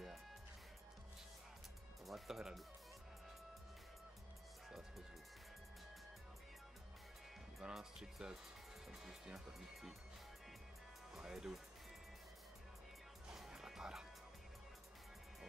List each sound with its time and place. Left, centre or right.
2.0 s music: centre
4.6 s music: centre
7.6 s music: centre
8.9 s speech: centre
11.1 s speech: centre
13.3 s music: centre